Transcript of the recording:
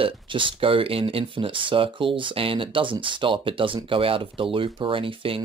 Just go in infinite circles and it doesn't stop, it doesn't go out of the loop or anything.